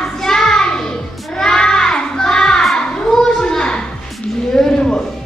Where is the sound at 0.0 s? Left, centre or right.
Centre.